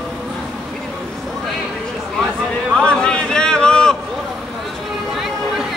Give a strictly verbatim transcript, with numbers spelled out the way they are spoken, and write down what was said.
Pazi lijevo!